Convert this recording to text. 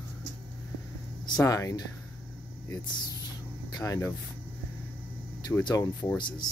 Signed, it's kind of to its own forces.